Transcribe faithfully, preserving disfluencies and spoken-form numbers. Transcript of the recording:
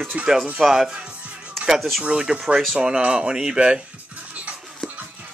two thousand five. Got this really good price on uh, on eBay.